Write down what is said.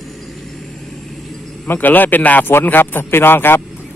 มันก็เลยเป็นหน้าฝนครับพี่น้องครับ